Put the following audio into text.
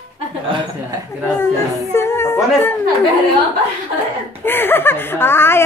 Gracias, gracias. ¿Tapones? Ay.